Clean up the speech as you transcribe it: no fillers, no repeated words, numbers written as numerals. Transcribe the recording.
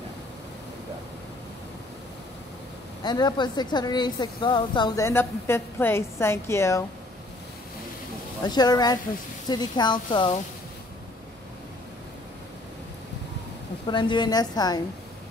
Ended up with 686 votes. I was end up in fifth place. Thank you. I should have ran for city council. That's what I'm doing next time.